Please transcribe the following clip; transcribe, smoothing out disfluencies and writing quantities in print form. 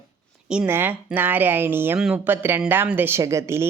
ഇന്ന് നാരായണീയം 32-ാം ദശകത്തിലെ.